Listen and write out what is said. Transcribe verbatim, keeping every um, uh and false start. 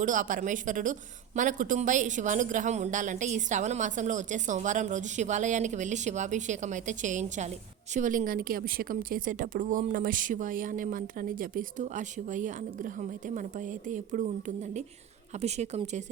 ఆ పరమేశ్వరుడు మన కుటుంబ శివానుగ్రహం ఉండాలంటే ఈ శ్రావణ మాసంలో వచ్చే సోమవారం రోజు శివాలయానికి వెళ్ళి శివాభిషేకం అయితే చేయించాలి. శివలింగానికి అభిషేకం చేసేటప్పుడు ఓం నమ శివాయ అనే మంత్రాన్ని జపిస్తూ ఆ శివయ్య అనుగ్రహం అయితే మనపై అయితే ఎప్పుడు ఉంటుందండి. అభిషేకం చేసే.